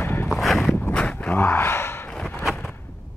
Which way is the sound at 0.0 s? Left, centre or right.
Left.